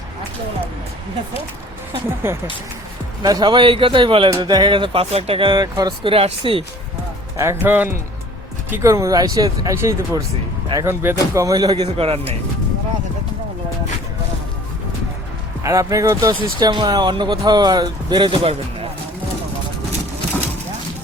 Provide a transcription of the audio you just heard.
আসলেও লাভ নেই, ঠিক আছে। না, সবাই এই কথাই বলে যে দেখা গেছে 5 লাখ টাকা খরচ করে আসছি, এখন কি করবো, আইসেই তো পড়ছি, এখন বেতন কম হইলেও কিছু করার নেই। করা আছে, বেতন কম হলে ভাই অনেক কিছু করার আছে। আর আপনাকেও তো সিস্টেম অন্য কোথাও বেরোতে পারবেন না। না, অন্য কোথাও ভালো।